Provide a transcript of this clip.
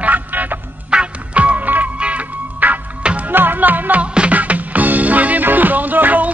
No, no, no. Nie wiem, którą drogą.